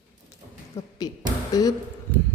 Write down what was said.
ก็ปิดปึ๊บ